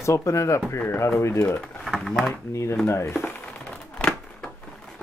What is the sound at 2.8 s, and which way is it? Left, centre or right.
Speech, left.